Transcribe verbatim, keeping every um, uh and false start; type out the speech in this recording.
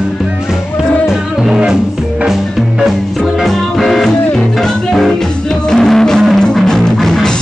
twenty-nine ways, twenty-nine ways to get to my baby's door.